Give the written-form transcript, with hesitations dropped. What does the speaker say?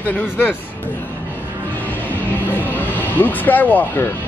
Then who's this? Luke Skywalker.